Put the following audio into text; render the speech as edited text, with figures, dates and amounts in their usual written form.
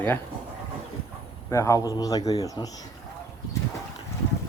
Ve havuzumuzu da görüyorsunuz.